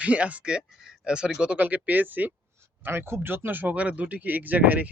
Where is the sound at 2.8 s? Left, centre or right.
Right.